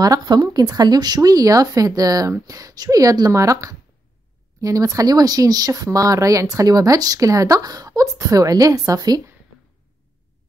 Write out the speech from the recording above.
المرق، فممكن تخليوه شوية فيه شوية د المرق، يعني ما تخليوهش ينشف مرة، يعني تخليوه بهذا الشكل هذا وتطفيو عليه صافي.